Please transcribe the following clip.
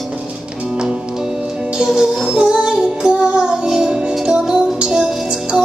Give it what you got, you don't know till it's gone.